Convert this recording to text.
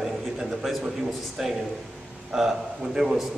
In the place where he was staying, when there was